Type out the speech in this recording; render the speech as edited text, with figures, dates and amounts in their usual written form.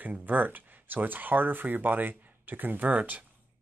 Convert. So it's harder for your body to convert.